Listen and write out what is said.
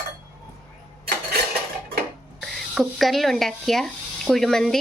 കുക്കറിലുണ്ടാക്കിയ kuzhimanthi.